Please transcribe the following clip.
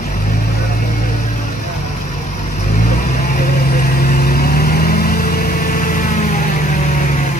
(no speech)